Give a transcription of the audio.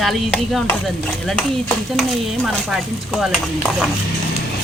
చాలా ఈజీగా ఉంటుందండి. ఇలాంటి చిన్న చిన్నవి మనం పాటించుకోవాలండి ఇంట్లో.